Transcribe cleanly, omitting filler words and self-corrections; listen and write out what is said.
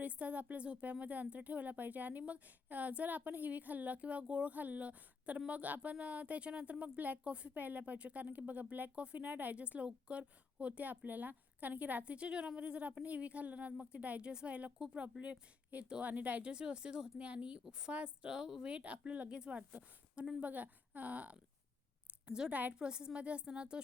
2.5 तास आपल्या झोप्यामध्ये अंतर ठेवला पाहिजे. आणि मग जर आपण हेवी खाल्लं किंवा गोड खाल्लं तर मग आपण त्याच्यानंतर मग ब्लॅक कॉफी प्यायला पाहिजे. कारण की बघा, ब्लॅक कॉफी ना डायजेस्ट लवकर होते आपल्याला. कारण की रात्रीच्या जेवणामध्ये जर आपण हेवी खाल्लं ना, मग ते डायजेस्ट व्हायला खूप प्रॉब्लेम येतो आणि डायजेस्ट व्यवस्थित होत नाही आणि फास्ट वेट आपलं लगेच वाढतं. म्हणून बघा, जो डाएट प्रोसेसमध्ये असतो ना तो.